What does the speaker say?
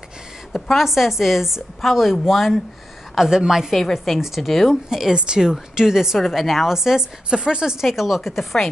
The process is probably one of my favorite things to do, is to do this sort of analysis. So first let's take a look at the frame.